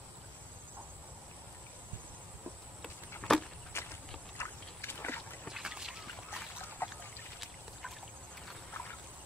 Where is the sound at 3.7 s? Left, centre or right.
Left.